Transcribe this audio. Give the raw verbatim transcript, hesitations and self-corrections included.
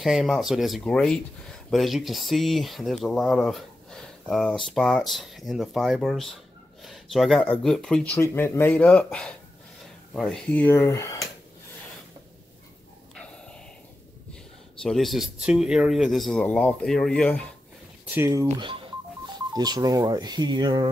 Came out, so that's great. But as you can see, there's a lot of uh, spots in the fibers. So I got a good pre-treatment made up right here. So this is two areas. This is a loft area, two, this room right here.